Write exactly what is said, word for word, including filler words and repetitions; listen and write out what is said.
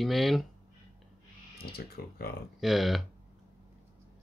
Man. That's a cool card. Yeah.